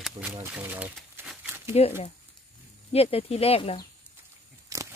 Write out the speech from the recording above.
ผลงานของเรา เยอะเลย เยอะแต่ทีแรกเลย